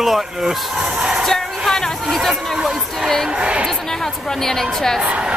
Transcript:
Like, nurse? Jeremy Hunt, I think he doesn't know what he's doing. He doesn't know how to run the NHS.